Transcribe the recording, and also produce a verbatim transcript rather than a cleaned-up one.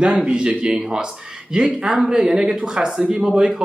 ویژگی این هاست. یک امر، یعنی اگه تو خستگی ما با یک.